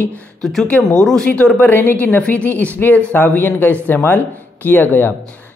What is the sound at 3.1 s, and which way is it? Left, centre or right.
Speech, left.